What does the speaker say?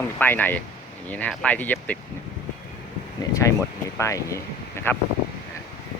มีป้ายในอย่างนี้นะฮะป้ายที่เย็บติด เนี่ยใช่หมดมีป้ายอย่างนี้นะครับ